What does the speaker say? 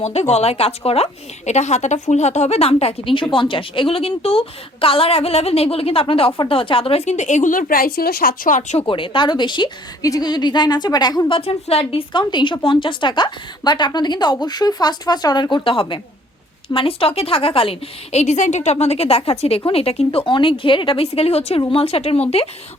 মধ্যে গলায় কাজ করা, এটা হাতাটা ফুল হাতা হবে, দামটা কি 350। এগুলো কিন্তু কালার অ্যাভেলেবেল নেই বলে কিন্তু আপনাদের অফার দেওয়া হচ্ছে, আদারওয়াইজ কিন্তু এগুলোর প্রাইস ছিল 700-800 করে, তারও বেশি। কিছু কিছু ডিজাইন আছে, বাট এখন পাচ্ছেন ফ্ল্যাট ডিসকাউন্ট 350 টাকা। বাট আপনাদের কিন্তু অবশ্যই first first order করতে হবে, মানে স্টকে থাকাকালীন। এই ডিজাইনটা একটু আপনাদেরকে দেখাচ্ছি, দেখুন এটা কিন্তু অনেক ঘের। এটা বেসিক্যালি হচ্ছে রুমাল শার্টের মধ্যে।